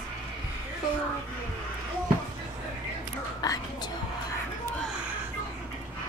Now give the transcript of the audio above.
Adorable.